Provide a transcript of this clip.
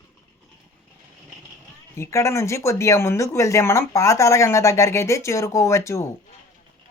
ఇక్కడ నుంచి కొద్దిగా ముందుకు వెళ్తే మనం పాతాళగంగ దగ్గరికి అయితే చేరుకోవచ్చు.